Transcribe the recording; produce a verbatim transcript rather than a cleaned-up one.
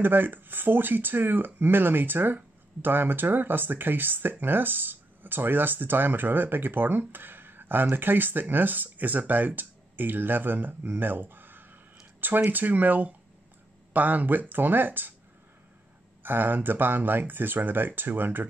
About forty-two millimeter diameter, that's the case thickness. Sorry, that's the diameter of it, beg your pardon. And the case thickness is about eleven mil. twenty-two mil band width on it, and the band length is around about two hundred.